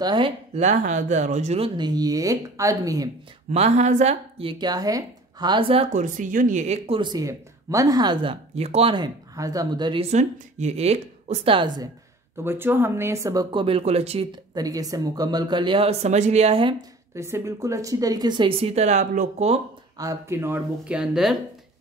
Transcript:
है। ला हाज़ा रजुलुन, नहीं ये एक आदमी है। मा हाज़ा, ये क्या है? हाज़ा कुर्सीयुन, ये एक कुर्सी है। मन हाज़ा, ये कौन है? हाज़ा मुदर्रिसुन, ये एक उस्ताज़ है। तो बच्चों, हमने इस सबक को बिल्कुल अच्छी तरीके से मुकम्मल कर लिया और समझ लिया है। तो इसे बिल्कुल अच्छी तरीके से इसी तरह आप लोग को आपकी नोटबुक के अंदर।